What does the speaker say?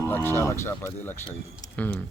1,00,000, 1,10,000, 1,05,000.